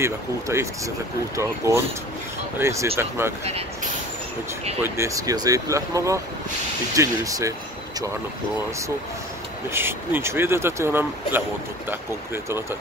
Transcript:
Évek óta, évtizedek óta a gond. Nézzétek meg, hogy hogy néz ki az épület maga. Itt gyönyörű szép csarnokról van szó, és nincs védőtető, hanem lebontották konkrétan a